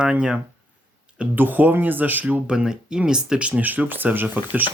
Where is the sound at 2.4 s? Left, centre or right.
Centre.